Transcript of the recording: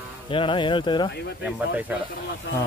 ಏನಣ್ಣ, ಏನು ಹೇಳ್ತಾ ಇದ್ದೀರಾ? 85,000. ಹಾಂ.